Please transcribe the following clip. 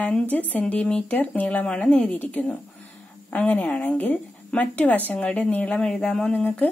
5 centimetre നീളമാണെന്ന് എഴുതിയിരിക്കുന്നു. അങ്ങനെയാണെങ്കിൽ മറ്റു വശങ്ങളുടെ നീളം എഴുതാമോ നിങ്ങൾക്ക്?